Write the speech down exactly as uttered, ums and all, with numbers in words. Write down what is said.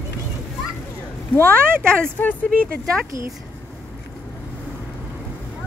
What? That was supposed to be the duckies.